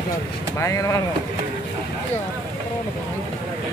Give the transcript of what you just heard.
பயங்கரமாக இருக்கும்.